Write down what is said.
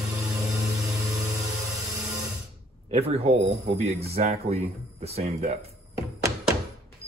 Every hole will be exactly the same depth.